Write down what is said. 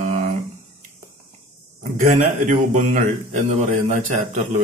ഘനരൂപങ്ങൾ എന്ന് പറയുന്ന ചാപ്റ്ററിൽ.